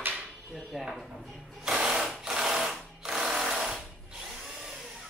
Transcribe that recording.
Chưa tè được.